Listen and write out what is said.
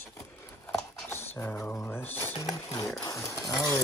So let's see here.